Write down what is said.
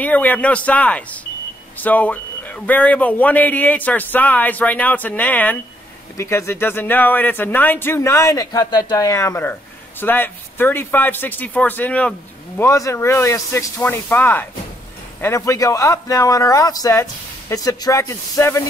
Here we have no size. So variable 188 is our size. Right now it's a NaN because it doesn't know, and it's a 929 that cut that diameter. So that 35/64 endmill wasn't really a 625. And if we go up now on our offsets, it subtracted 70.